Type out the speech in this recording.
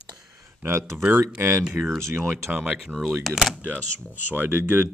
Now at the very end here is the only time I can really get a decimal. So I did get a